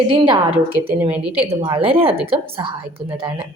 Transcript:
ചെടീന്റെ ആരോഗ്യത്തിന് വേണ്ടിയിട്ട് ഇത് വളരെയധികം സഹായിക്കുന്നതാണ്.